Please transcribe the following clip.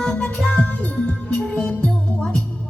กันได้ รีบด่วน